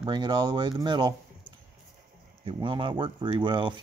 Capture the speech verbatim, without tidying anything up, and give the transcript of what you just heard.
Bring it all the way to the middle. It will not work very well if